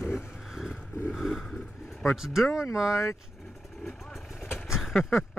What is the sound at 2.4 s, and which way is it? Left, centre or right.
Speech, left.